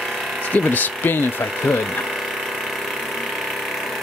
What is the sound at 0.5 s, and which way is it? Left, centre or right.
Speech, left.